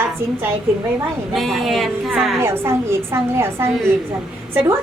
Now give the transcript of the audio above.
ตัดสินใจขึ้นไวๆนะคะ แม่นค่ะ สั่งแล้วสั่งอีกสั่งแล้วสั่งอีกสะดวก